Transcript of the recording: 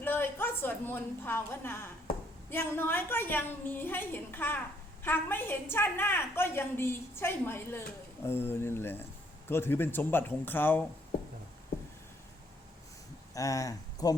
เลยก็สวดมนต์ภาวนา อย่างน้อยก็ยังมีให้เห็นค่า หากไม่เห็นชาติหน้าก็ยังดีใช่ไหมเลย เออนี่แหละ ก็ถือเป็นสมบัติของเขา ข้อ